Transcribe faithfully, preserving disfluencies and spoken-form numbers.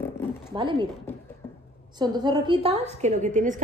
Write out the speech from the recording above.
¿Vale? Mira. Son doce roquitas que lo que tienes que